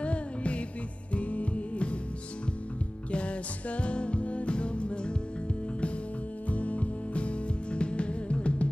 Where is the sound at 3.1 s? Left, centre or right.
Left.